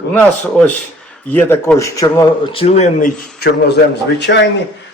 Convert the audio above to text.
У нас ось є також цілинний чорнозем звичайний.